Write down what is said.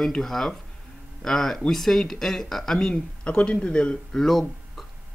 Going to have, we said, I mean, according to the log.